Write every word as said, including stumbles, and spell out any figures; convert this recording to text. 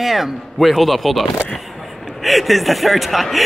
Him. Wait, hold up, hold up. This is the third time.